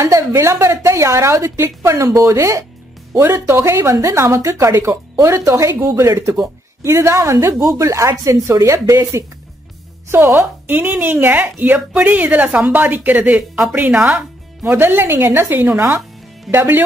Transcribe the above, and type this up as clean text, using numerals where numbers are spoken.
அந்த விளம்பரத்தை யாராவது கிளிக் பண்ணும்போது ஒரு தொகை வந்து நமக்கு கிடைக்கும். ஒரு தொகை கூகுள் எடுத்துக்கும். இதுதான் வந்து கூகுள் ஆட்சென்ஸ் உடைய பேசிக். சோ இனி நீங்க எப்படி இதுல சம்பாதிக்கிறது அப்படின்னா, முதல்ல நீங்க என்ன செய்யணும்னா